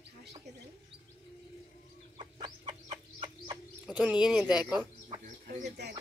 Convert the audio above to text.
ও তো নিয়ে নিয়ে দেখো।